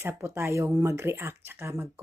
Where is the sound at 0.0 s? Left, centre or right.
Right.